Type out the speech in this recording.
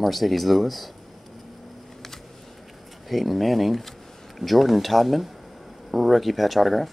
Marcedes Lewis, Peyton Manning, Jordan Todman, rookie patch autograph.